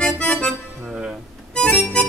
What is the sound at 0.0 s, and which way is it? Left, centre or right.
Music, centre.